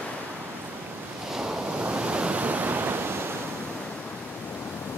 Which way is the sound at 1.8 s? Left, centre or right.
Right.